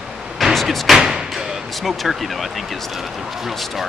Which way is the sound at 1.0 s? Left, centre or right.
Centre.